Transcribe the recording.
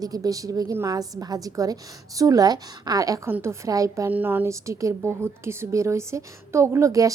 এদিকে বেশিরভাগই মাছ ভাজি করে চুলায়, আর এখন তো ফ্রাই প্যান নন স্টিকের বহুত কিছু বেরোইছে, তো ওগুলো গ্যাস।